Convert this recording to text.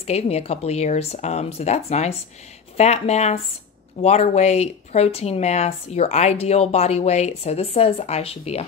Gave me a couple of years, so that's nice. Fat mass, water weight, protein mass, your ideal body weight. So this says I should be